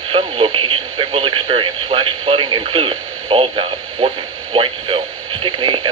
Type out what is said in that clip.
Some locations that will experience flash flooding include Bald Knob, Wharton, Whitesville, Stickney, and